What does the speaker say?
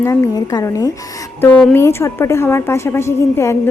না মেয়ের কারণে। তো মেয়ে ছটপটে হওয়ার পাশাপাশি কিন্তু একদম।